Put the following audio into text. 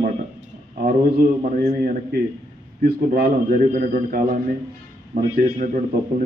అన్నమాట. ఆ రోజు మనం ఏమి వెనక్కి తీసుకుని రాలేం. జరిగిపోయినటువంటి కాలాన్ని, మనం చేసినటువంటి తప్పుల్ని.